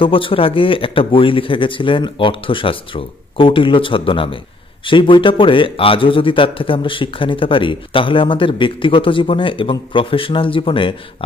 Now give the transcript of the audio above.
বছর আগে একটা বই লিখে গেছিলেন অর্থশাস্ত্র, কৌটিল্য ছদ্মনামে। সেই বইটা পড়ে আজও যদি তার থেকে আমরা শিক্ষা নিতে পারি, তাহলে আমাদের ব্যক্তিগত জীবনে এবং প্রফেশনাল জীবনে।